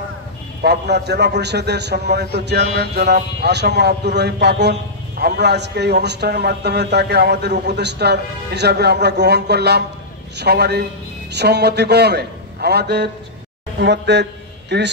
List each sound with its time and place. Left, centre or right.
0.6 s a man's voice: right